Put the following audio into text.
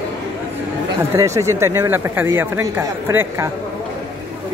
A 3,89 la pescadilla fresca.